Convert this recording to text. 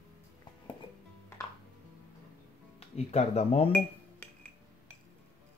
Y cardamomo.